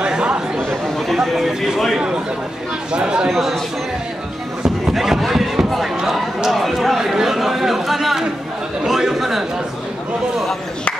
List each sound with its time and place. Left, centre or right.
0.0 s chatter: right
0.7 s chatter: centre
2.9 s speech: right
3.3 s speech: centre
4.6 s a sound: centre
6.5 s a sound: centre